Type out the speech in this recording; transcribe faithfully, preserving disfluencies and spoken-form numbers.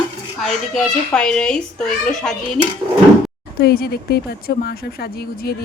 আর এদিকে আছে fried rice. তো এগুলো সাজিয়ে নিই। তো এই যে দেখতেই পাচ্ছ, মা সব সাজিয়ে গুজিয়ে।